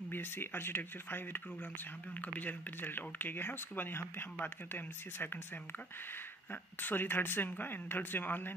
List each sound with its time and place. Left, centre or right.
0.1 s speech: left
6.5 s speech: left